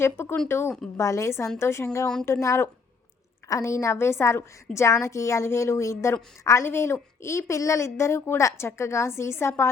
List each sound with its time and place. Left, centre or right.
0.0 s a woman's voice: left